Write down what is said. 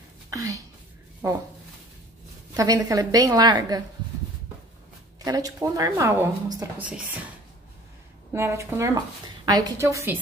Ai, ó. Tá vendo que ela é bem larga? Que ela é tipo normal, ó. Vou mostrar pra vocês. Né? Ela é tipo normal. Aí, o que que eu fiz?